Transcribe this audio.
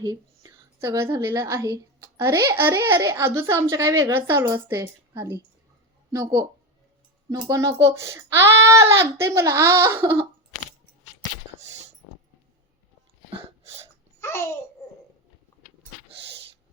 सगळं झालेलं आहे. अरे अरे अरे, आजूच आमच्या काय वेगळंच चालू असते खाली. नको नको नको, आ लागते मला आ.